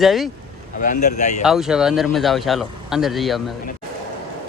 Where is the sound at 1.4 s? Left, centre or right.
Centre.